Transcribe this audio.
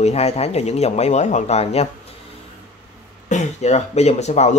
12 tháng cho những dòng máy mới hoàn toàn nha. Dạ rồi, bây giờ mình sẽ vào luôn.